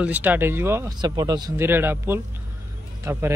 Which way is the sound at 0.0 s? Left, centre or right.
Centre.